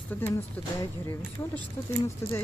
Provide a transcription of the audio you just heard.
199 гривень. Всього лиш 199.